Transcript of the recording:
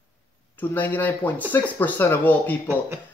To 99.6% of all people.